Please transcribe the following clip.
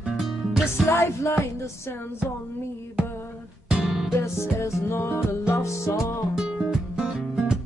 This lifeline descends on me, but this is not a love song.